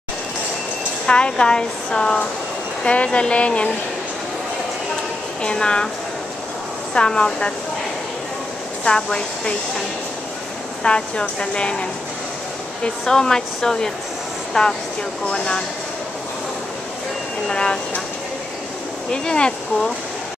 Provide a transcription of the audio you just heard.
Hi guys, so there is a Lenin in some of the subway station, statue of the Lenin. There's so much Soviet stuff still going on in Russia. Isn't it cool?